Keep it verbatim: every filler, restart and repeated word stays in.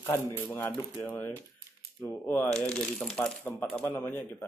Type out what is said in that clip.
Kan ya, mengaduk ya. Lu, wah ya, jadi tempat tempat apa namanya kita.